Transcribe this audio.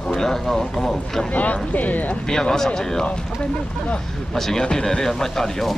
会啦，我感觉有减肥啊。边仔共我送一个哦。啊，是影紧的，你也莫搭理我。